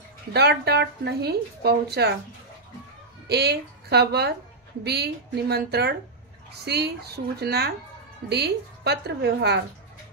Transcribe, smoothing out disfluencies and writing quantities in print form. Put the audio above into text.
Dot dot नहीं पहुंचा। ए खबर, बी निमंत्रण, सी सूचना, डी पत्र व्यवहार।